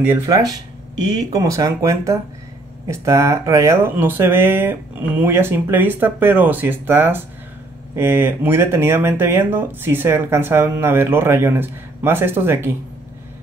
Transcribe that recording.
El flash y como se dan cuenta está rayado, no se ve muy a simple vista, pero si estás muy detenidamente viendo, sí se alcanzan a ver los rayones, más estos de aquí.